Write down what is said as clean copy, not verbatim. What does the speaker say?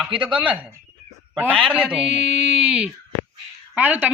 બાકી તો ગમે છે, પણ ટાયર નહીં ધોવું. હારું તમે.